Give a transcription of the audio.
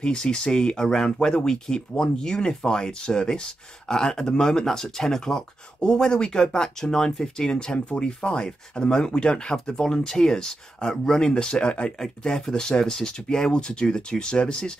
PCC around whether we keep one unified service, at the moment that's at 10 o'clock, or whether we go back to 9:15 and 10:45. At the moment we don't have the volunteers running there for the services to be able to do the two services.